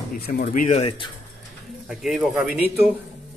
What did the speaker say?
Y se me olvida de esto. Aquí hay dos gabinitos.